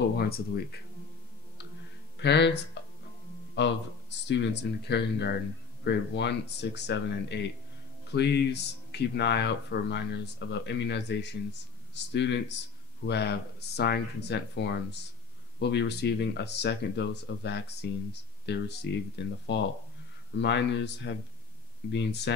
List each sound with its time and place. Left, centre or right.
0.2 s speech: left
2.2 s speech: left